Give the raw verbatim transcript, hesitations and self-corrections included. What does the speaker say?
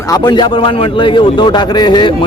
आपण ज्याप्रमाणे म्हटलंय की उद्धव ठाकरे हे.